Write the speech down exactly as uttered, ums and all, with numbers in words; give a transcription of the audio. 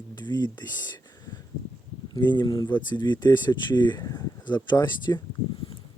Дві десь. Мінімум двадцять дві тисячі запчасті.